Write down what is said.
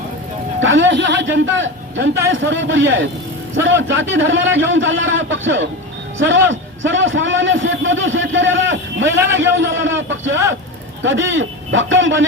काँग्रेसला हा जनता जनता हे सर्वोपरी आहे. सर्व जाती धर्माला घेऊन चालणारा हा पक्ष, सर्वसामान्य शेतमजूर, शेतकऱ्याला, महिलांना घेऊन चालणारा हा पक्ष कधी भक्कमपणे.